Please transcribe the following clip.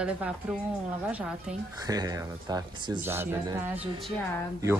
Levar para um lava-jato, hein? É, ela tá precisada, né? Tá judiada. E o